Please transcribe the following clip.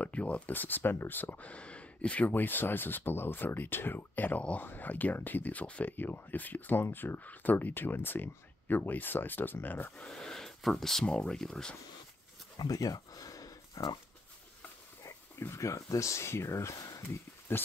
But you'll have the suspenders, so if your waist size is below 32 at all, I guarantee these will fit you. As long as you're 32 inseam, your waist size doesn't matter for the small regulars. But yeah, you've got this here. This